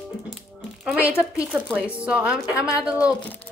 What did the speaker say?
I mean, it's a pizza place, so I'm gonna add a little.